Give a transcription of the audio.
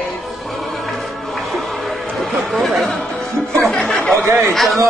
Okay,